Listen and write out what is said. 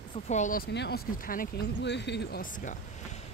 For poor old Oscar. Now Oscar's panicking. Woohoo, Oscar.